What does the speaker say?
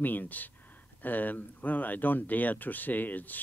Means? Well, I don't dare to say it's